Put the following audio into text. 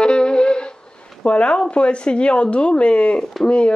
Voilà, on peut essayer en do, mais